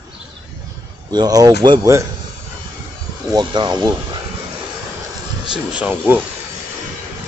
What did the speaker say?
We on old Woodward. Walk down Woodward. See what's on Woodward.